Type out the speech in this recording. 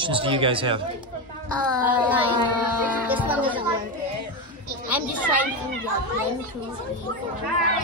Do you guys have? This one doesn't work. I'm just trying things out. 1, 2, 3, 4, 5.